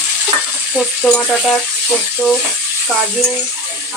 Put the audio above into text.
পোস্ত বাটাটা, পোস্ত, কাজু।